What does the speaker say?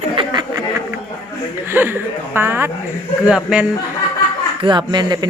ป๊าดเกือบแม่น เกือบแม่นได้เป็น